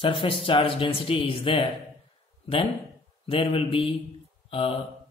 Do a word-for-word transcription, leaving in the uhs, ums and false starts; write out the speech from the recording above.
Surface charge density is there, then there will be a